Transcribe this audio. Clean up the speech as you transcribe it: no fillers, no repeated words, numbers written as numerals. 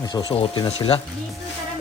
Susuotin na sila. Dito, tara.